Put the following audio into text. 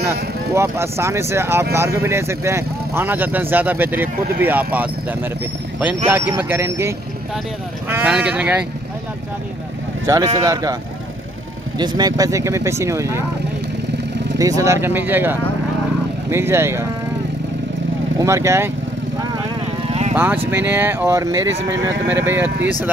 ना, वो आप आसानी से आप कार्गो भी ले सकते हैं। आना चाहते हैं ज़्यादा बेहतर है, खुद भी आप आ सकते हैं मेरे पे। भाई क्या कीमत करें इनकी? फाइनल कितने का है? 40,000 का, जिसमें एक पैसे कमी पेशी नहीं हो जाएगी। 30,000 का मिल जाएगा, मिल जाएगा। उम्र क्या है? 5 महीने है। और मेरी समझ में तो मेरे भैया 30,000।